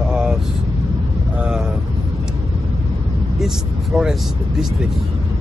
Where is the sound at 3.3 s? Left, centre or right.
Centre.